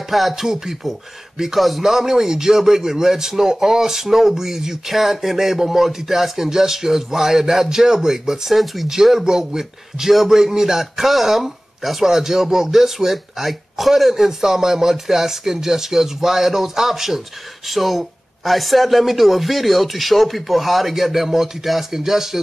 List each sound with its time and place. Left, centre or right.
0.1 s speech: centre